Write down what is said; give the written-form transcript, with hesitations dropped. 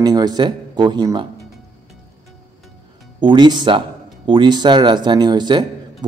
হৈছে কহিমা। উৰিষ্যা। উৰিষ্যাৰ ৰাজধানী হৈছে।